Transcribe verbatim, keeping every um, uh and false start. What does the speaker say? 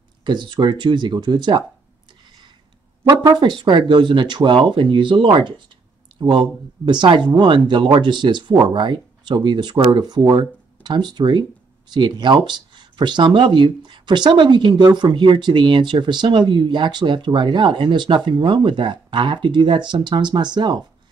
because the square root of two is equal to itself. What perfect square goes in a twelve and use the largest? Well, besides one, the largest is four, right? So it'll be the square root of four times three. See, it helps for some of you. For some of you, you can go from here to the answer. For some of you, you actually have to write it out, and there's nothing wrong with that. I have to do that sometimes myself.